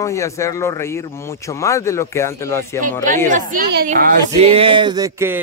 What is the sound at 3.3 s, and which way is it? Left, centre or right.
Speech, right.